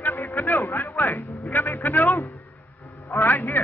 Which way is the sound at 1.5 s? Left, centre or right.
Left.